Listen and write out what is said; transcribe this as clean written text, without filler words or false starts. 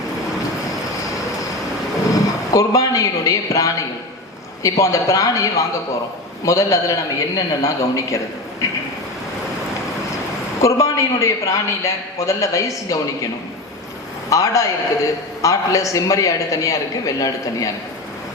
குர்பானியினுடைய பிராணிகள். இப்போ அந்த பிராணியை வாங்க போகிறோம். முதல்ல அதில் நம்ம என்னென்னலாம் கவனிக்கிறது? குர்பானியினுடைய பிராணியில் முதல்ல வயசு கவனிக்கணும். ஆடா இருக்குது, ஆட்டில் செம்மறி ஆடு தனியாக இருக்குது, வெள்ளாடு தனியாக இருக்குது.